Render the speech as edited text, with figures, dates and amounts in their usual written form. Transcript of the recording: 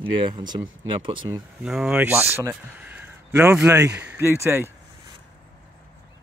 Yeah, and some, you know, put some nice wax on it. Lovely. Beauty.